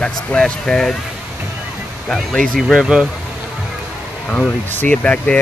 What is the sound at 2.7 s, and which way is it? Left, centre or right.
Speech, centre.